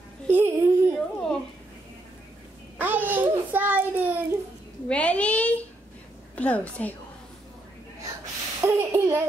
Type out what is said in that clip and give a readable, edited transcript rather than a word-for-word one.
I'm excited. Ready? Blow, say.